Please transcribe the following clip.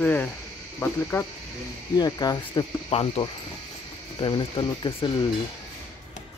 De Battle Cat y acá este Panthor. También está lo que es el